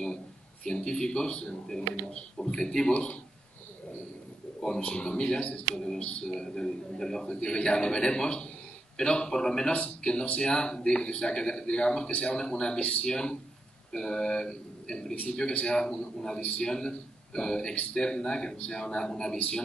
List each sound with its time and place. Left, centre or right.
0.7 s a man's voice: centre
2.9 s speech: left
4.6 s a man's voice: centre
16.3 s speech: left
16.6 s a man's voice: centre
19.3 s speech: left